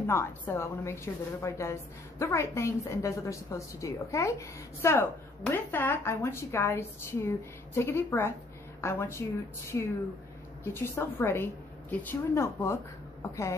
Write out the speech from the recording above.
Not. So I want to make sure that everybody does the right things and does what they're supposed to do, okay? So with that, I want you guys to take a deep breath. I want you to get yourself ready, get you a notebook, okay?